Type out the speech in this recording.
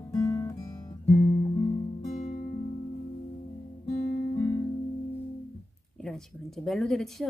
이런 식으로 이제 멜로디를 치셔.